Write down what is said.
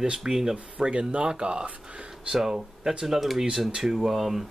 This being a friggin' knockoff. So that's another reason to